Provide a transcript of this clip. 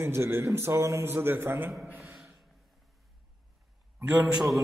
İnceleyelim. Salonumuzda da efendim görmüş olduğunuz